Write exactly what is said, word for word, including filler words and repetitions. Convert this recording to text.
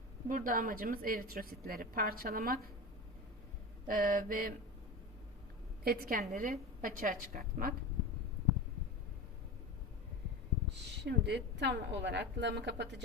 Burada amacımız eritrositleri parçalamak e, ve etkenleri açığa çıkartmak. Şimdi tam olarak lamı kapatacağım.